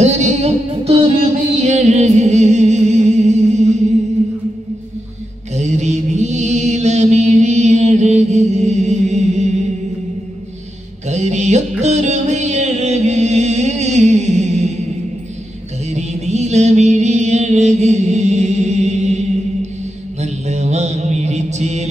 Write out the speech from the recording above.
കരിയൊത്തൊരുമയഴക് കരിനീലമിഴിയഴക് കരിയൊത്തൊരുമയഴക് കരിനീലമിഴിയഴക് നല്ല വാങ്ങിഴിച്ചേൽ.